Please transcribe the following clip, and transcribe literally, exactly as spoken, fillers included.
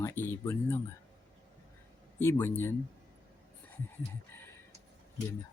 Mga ibon lang ah. Ibon yan. Yan ah.